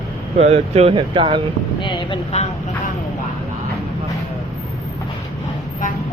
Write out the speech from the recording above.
เผื่อเจอเหตุการณ์ เนี่ยเป็นข้างข้างโรงพยาบาลร้านก็ ไป.